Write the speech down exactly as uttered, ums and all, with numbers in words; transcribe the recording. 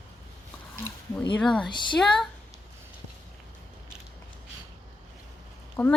뭐 일어나시야? 꼬마.